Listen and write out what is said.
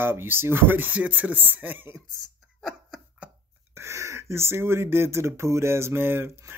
You see what he did to the Saints? You see what he did to the Poodas, man?